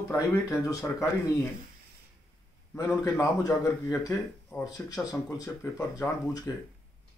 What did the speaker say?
Private हैं, जो सरकारी नहीं है, मैंने उनके नाम उजागर किए थे और शिक्षा संकुल से पेपर जानबूझ के।